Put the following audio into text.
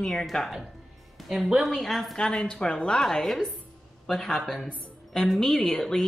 Near God. And when we ask God into our lives, what happens? Immediately.